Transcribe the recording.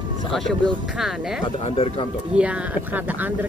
Zoals je wilt gaan, hè? Gaat de andere kant op. Ja, het gaat de andere.